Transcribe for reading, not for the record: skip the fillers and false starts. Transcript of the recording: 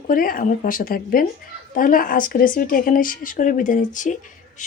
করে আমার পাশে থাকবেন। তাহলে আজকের রেসিপিটি এখানে শেষ করে বিদায় নিচ্ছি।